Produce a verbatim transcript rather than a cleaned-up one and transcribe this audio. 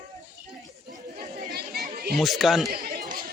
Muskan.